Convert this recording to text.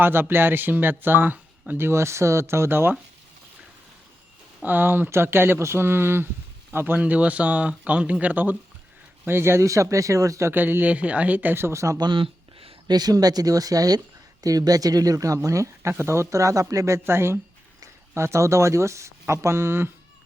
आज आपल्या रेशीम बॅचचा दिवस 14वा. चौकी आल्यापासून आपण दिवस काउंटिंग करत आहोत. म्हणजे ज्या दिवशी आपल्या शेडवर चौकी आलेली आहे त्या दिवसापासून आपण रेशीम बॅचचे दिवस हे आहेत, ते बॅचचे डेली रुटीन आपण हे टाकत आहोत. तर आज आपल्या बॅचचा आहे 14वा दिवस. आपण.